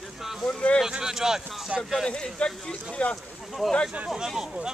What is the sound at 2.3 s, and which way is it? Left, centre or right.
Speech, centre.